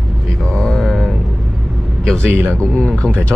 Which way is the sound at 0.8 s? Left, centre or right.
Centre.